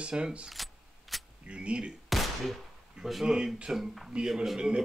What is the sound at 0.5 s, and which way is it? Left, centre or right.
Keys jangling, centre.